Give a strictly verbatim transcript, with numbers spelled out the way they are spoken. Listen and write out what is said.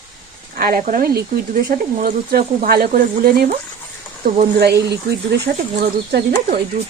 আর এখন আমি লিকুইড দুধের সাথে গুঁড়ো দুধটা খুব ভালো করে গুলে নেব। তো বন্ধুরা, এই লিকুইড দুধের সাথে গুঁড়ো দুধটা দিলে তো এই দুধ।